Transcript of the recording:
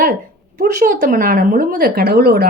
புருஷோத்தமனான முழுமுத கடவுளோட.